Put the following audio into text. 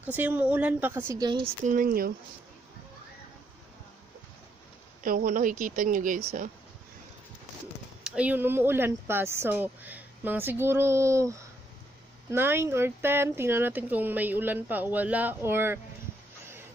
Kasi umuulan pa kasi guys, tingnan nyo. Ewan ko nakikita nyo guys ha. Ayun, umuulan pa. So, mga siguro 9 or 10, tingnan natin kung may ulan pa o wala or